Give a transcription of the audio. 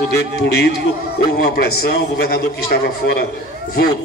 Poder político, houve uma pressão, o governador que estava fora voltou.